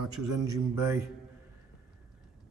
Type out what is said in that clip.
Archer's engine bay.